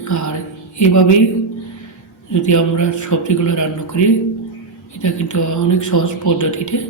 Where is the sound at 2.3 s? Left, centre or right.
Left.